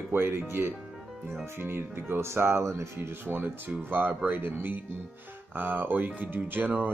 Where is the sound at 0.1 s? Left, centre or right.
Right.